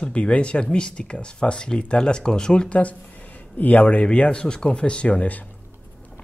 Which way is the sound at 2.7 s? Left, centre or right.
Left.